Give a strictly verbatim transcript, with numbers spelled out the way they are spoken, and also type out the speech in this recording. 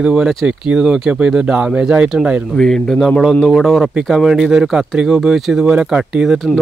ഇതുപോലെ ചെക്ക് ചെയ്ത് നോക്കിയപ്പോൾ ഇത് ഡാമേജ് ആയിട്ടുണ്ടായിരുന്നു. വീണ്ടും നമ്മൾ ഒന്നുകൂടെ ഉറപ്പിക്കാൻ വേണ്ടി ഇതൊരു കത്രിക ഉപയോഗിച്ച് ഇതുപോലെ കട്ട് ചെയ്തിട്ടുണ്ട്.